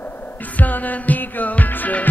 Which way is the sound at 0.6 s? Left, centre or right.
Left.